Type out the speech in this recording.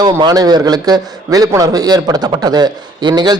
மாணவியர்களுக்கு விழிப்புணர்வு ஏற்படுத்தப்பட்டது. இந்நிகழ்ச்சி.